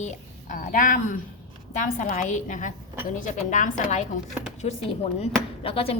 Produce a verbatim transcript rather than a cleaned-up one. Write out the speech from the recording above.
อ่าด้ามด้ามสไลด์นะคะ ตัวนี้จะเป็นด้ามสไลด์ของชุดสี่หุน แล้วก็จะ